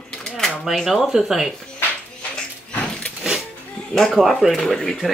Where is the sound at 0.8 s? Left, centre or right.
Centre.